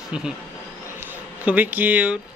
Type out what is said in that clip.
খুবই কিউট।